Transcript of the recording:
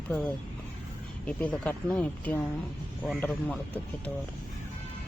இப்போ இதை கட்டினா எப்படியும் 1.5 முழத்துக்கிட்ட வரும்.